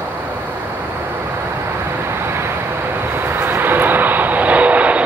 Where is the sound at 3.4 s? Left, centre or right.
Right.